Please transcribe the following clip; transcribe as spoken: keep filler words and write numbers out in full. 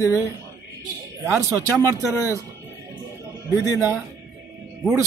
ಯಾರು ಸ್ವಚ್ಛ ಮಾಡ್ತಾರೆ ಬೀದಿನ ಗೂಡು.